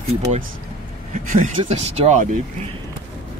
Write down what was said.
Feet, boys. Just a straw, dude.